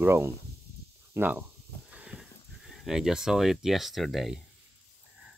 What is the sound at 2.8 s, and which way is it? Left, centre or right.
Speech, centre.